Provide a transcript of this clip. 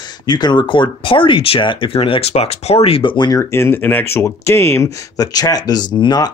You can record party chat if you're in an Xbox party, but when you're in an actual game, the chat does not